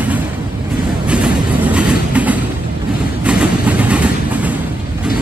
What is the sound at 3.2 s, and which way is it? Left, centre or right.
Vehicle, centre.